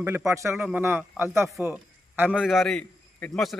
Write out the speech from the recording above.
పాఠశాలలో మన అల్తాఫ్ అహ్మద్ గారి హెడ్ మాస్టర్.